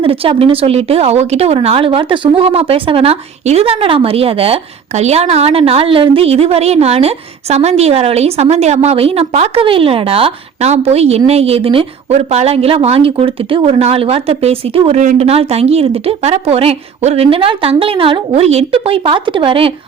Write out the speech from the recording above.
வந்துருச்சு அப்படின்னு சொல்லிட்டு அவகிட்ட ஒரு 4 வார்த்தை சுமூகமா பேச வேணாம். இதுதானடா மரியாதை. கல்யாணம் ஆன நாள்ல இருந்து இதுவரையும் நான் சம்மந்தி வரவளையும் சம்மந்தி அம்மாவையும் நான் பார்க்கவே இல்லைடா. நான் போய் என்ன ஏதுன்னு ஒரு பழங்கிலாம் வாங்கி கொடுத்துட்டு ஒரு 4 வார்த்தை பேசிட்டு ஒரு 2 நாள் தங்கி இருந்துட்டு வரப்போறேன். ஒரு 2 நாள் தங்கலைனாலும் ஒரு 8 போய் பார்த்துட்டு வரேன்.